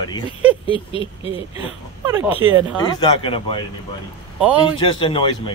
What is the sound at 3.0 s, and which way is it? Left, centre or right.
Speech, centre.